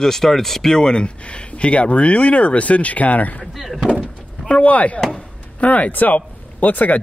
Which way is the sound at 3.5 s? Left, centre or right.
Centre.